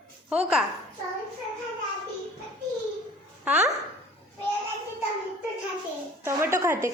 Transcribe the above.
हो का? हा, टोमॅटो खाते.